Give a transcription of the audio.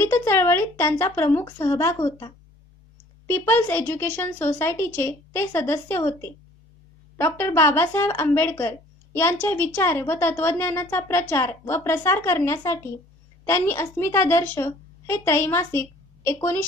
दलित चळवळीत त्यांचा प्रमुख सहभाग होता. पीपल्स एज्युकेशन सोसायटीचे ते सदस्य होते. डॉक्टर बाबासाहेब आंबेडकर यांच्या विचार व तत्त्वज्ञानाचा प्रचार व प्रसार करण्यासाठी त्यांनी अस्मितादर्श हे त्रैमासिक 1900.